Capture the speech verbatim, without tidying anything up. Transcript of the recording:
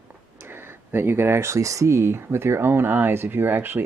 that you could actually see with your own eyes if you were actually